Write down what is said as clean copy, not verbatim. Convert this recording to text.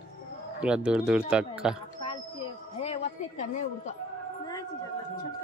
पूरा दूर दूर तक का।